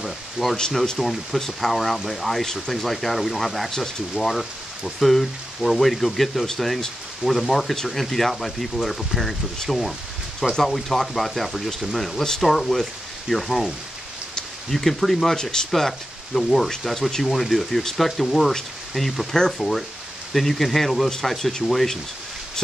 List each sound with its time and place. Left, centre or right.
0.0 s speech: centre
15.3 s speech: centre
16.3 s speech: centre
20.3 s speech: centre